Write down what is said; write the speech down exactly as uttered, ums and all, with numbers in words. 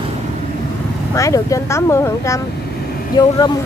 Máy được trên tám mươi phần trăm. Vô rum.